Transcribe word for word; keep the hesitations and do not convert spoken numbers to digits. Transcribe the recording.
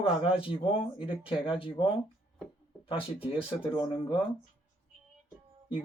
가가지고 이렇게 해가지고 다시 뒤에서 들어오는 거.